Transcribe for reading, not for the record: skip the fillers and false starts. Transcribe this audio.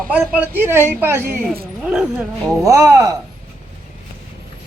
ખબર પડતી નહીં પાછી. ઓવા.